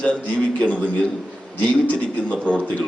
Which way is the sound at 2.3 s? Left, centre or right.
Left.